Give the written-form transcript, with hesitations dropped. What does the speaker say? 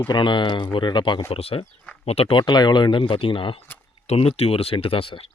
சூப்பரான ஒரு இடம் பார்க்க போகிறோம் சார். மொத்தம் டோட்டலாக எவ்வளோ வேண்டும்னு பார்த்தீங்கன்னா 91 சென்ட்டு தான் சார்.